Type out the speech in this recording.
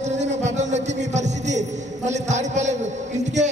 మేము బట్టలు పెట్టి మీ పరిస్థితి మళ్ళీ తాడిపల్లి ఇంటికే.